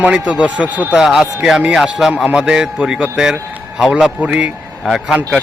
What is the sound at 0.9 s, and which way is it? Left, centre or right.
Speech, centre.